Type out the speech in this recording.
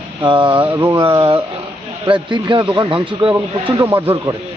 এবং প্রায় তিনখানা দোকান ভাঙচুর করে এবং প্রচণ্ড মারধর করে।